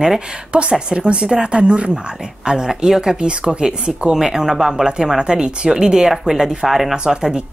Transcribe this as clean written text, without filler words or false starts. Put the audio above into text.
Possa essere considerata normale. Allora, io capisco che siccome è una bambola a tema natalizio, l'idea era quella di fare una sorta di